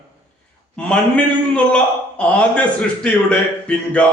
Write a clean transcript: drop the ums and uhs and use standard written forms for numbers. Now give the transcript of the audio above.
മണ്ണിൽ നിന്നുള്ള ആദ്യ സൃഷ്ടിയുടെ.